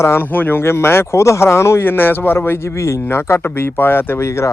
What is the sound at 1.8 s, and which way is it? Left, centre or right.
Speech, left.